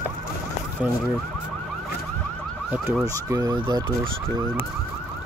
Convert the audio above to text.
Fender. That door's good. That door's good.